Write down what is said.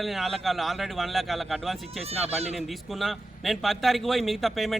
నేను వాళ్ళకి already 1 lakh వాళ్ళకి అడ్వాన్స్ ఇచ్చేసిన, ఆ బండి నేను తీసుకున్నా. నేను 10 తారీఖు పోయి మిగతా పేమెంట్.